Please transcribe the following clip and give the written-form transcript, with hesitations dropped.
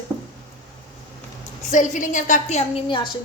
Self healing এর কার্ডটি এমনি এমনি আসে।